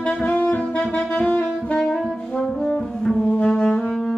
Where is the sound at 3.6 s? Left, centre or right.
Centre.